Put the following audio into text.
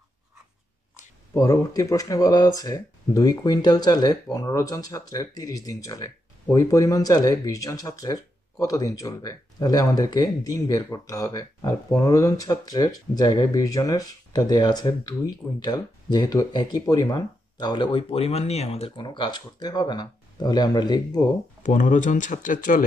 পরবর্তী প্রশ্নে বলা আছে 2 কুইন্টাল চালে 15 জন ছাত্রের 30 দিন চলে, ওই পরিমাণ চালে 20 জন ছাত্রের কতদিন চলবে? তাহলে আমাদেরকে দিন বের করতে হবে। আর 15 জন ছাত্রের জায়গায় 20 জনেরটা দেয়া আছে 2 কুইন্টাল, যেহেতু একই পরিমাণ তাহলে ওই পরিমাণ নিয়ে আমাদের কোনো কাজ করতে হবে না। তাহলে আমরা লিখব 15 জন ছাত্রের চলে।